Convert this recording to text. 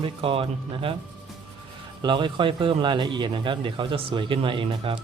ไปก่อนนะครับ เราค่อยๆเพิ่มรายละเอียดนะครับ เดี๋ยวเขาจะสวยขึ้นมาเองนะครับ